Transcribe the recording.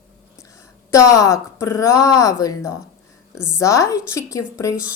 Так, правильно, зайчиків прийшло.